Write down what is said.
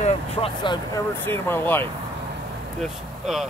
Trucks I've ever seen in my life. This